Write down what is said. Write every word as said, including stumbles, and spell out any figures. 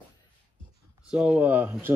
So uh, I'm just